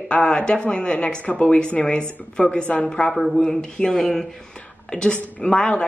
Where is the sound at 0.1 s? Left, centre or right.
Left.